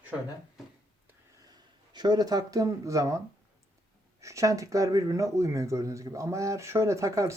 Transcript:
Şöyle. Şöyle taktığım zaman şu çentikler birbirine uymuyor gördüğünüz gibi. Ama eğer şöyle takarsam